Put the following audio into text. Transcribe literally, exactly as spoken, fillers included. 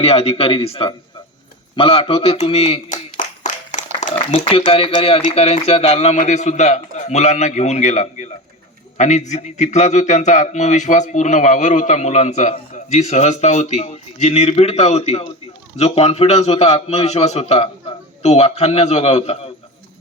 अधिकारी दिसतात. मला आठवते, तुम्ही अ, मुख्य कार्यकारी अधिकाऱ्यांच्या दालनामध्ये सुद्धा मुलांना घेऊन गेला आणि जी- तिथला जो त्यांचा आत्मविश्वास पूर्ण वावर होता मुलांचा, जी सहजता होती, जी निर्भीडता होती, जो कॉन्फिडन्स होता, आत्मविश्वास होता, तो वाखाणण्याजोगा होता.